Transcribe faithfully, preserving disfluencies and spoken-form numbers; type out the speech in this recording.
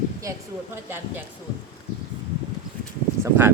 แจกสูตรพ่ออาจารย์แจกสูตร สัมผัส